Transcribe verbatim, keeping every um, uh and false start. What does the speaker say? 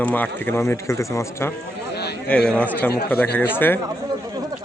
আট থেকে নয় মিনিট খেলতেছে মাছটা। এই যে মাছটার মুখটা দেখা গেছে।